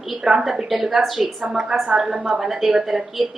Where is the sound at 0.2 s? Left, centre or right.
Right; by 1.3 s centre.